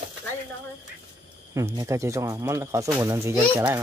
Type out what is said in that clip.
Ừ, này cái chế trong à, món khó số một lần gì cho trở lại.